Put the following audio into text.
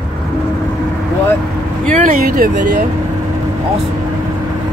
What? You're in a YouTube video. Awesome.